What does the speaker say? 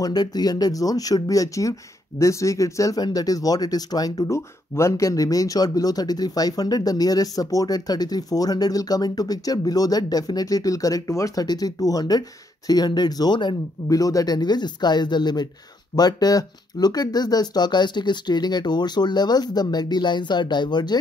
300 zone should be achieved this week itself, and that is what it is trying to do. One can remain short below 33,500. The nearest support at 33,400 will come into picture. Below that, definitely it will correct towards 33,200, 300 zone, and below that anyways, sky is the limit. But look at this, the stochastic is trading at oversold levels. The MACD lines are divergent.